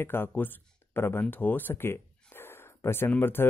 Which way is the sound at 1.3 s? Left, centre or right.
Left.